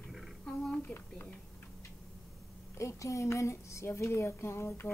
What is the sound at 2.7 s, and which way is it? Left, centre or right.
Speech, left.